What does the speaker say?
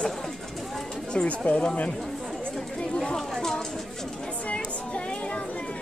So wie Spider-Man.